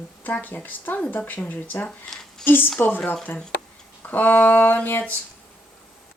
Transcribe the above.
Tak jak stąd do Księżyca i z powrotem. Koniec.